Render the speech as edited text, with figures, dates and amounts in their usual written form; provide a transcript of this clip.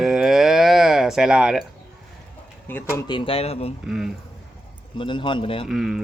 ใส่ลาเด้อ นี่ก็ต้มตีนไก่แล้วครับผม มันนั้นฮ้อนไปแล้ว